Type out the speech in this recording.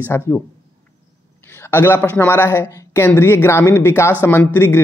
साथियों। अगला प्रश्न हमारा है, केंद्रीय ग्रामीण विकास मंत्री।